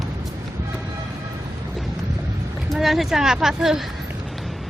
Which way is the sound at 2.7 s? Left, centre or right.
Centre.